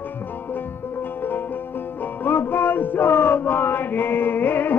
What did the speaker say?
ও সবারে।